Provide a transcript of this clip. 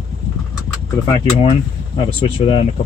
For the factory horn, I have a switch for that and a couple.